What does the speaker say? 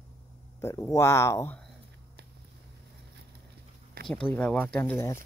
But wow. I can't believe I walked under that.